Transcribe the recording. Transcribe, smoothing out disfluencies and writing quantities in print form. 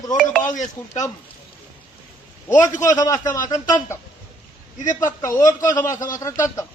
రోడ్లు బాగు చేసుకుంటాం. ఓటు కోసం వస్తే మాత్రం తంతాం, ఇది పక్క. ఓటు కోసం వస్తే మాత్రం తంతాం.